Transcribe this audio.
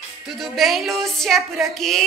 Tudo bem, Lúcia, por aqui?